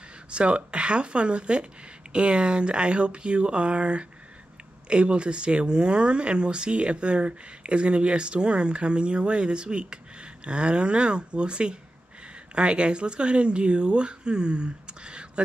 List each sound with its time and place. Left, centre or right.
0.3 s speech: right